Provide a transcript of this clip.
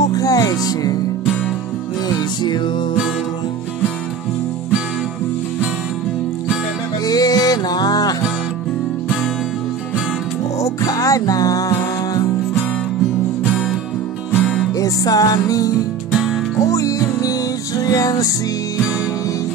开心你就那我看那一三年我一米之远西。